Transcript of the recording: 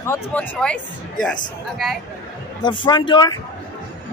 Multiple choice? Yes. Okay. The front door.